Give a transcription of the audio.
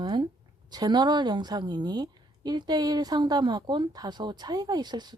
제너럴 영상이니 1대1 상담하고는 다소 차이가 있을 수.